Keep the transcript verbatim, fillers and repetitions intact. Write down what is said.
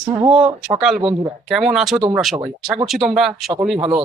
শুভ সকাল বন্ধুরা, কেমন আছো তোমরা সবাই? আশা করছি তোমরা সকলেই ভালো।